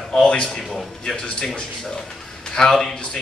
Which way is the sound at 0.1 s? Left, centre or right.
Centre.